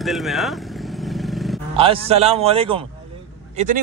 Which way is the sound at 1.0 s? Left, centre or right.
Centre.